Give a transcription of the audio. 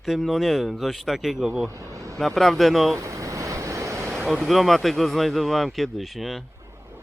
Tym, no nie wiem, coś takiego, bo naprawdę no od groma tego znajdowałem kiedyś, nie?